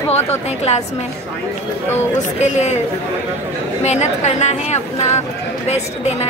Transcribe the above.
बहुत होते हैं क्लास में, तो उसके लिए मेहनत करना है, अपना बेस्ट देना।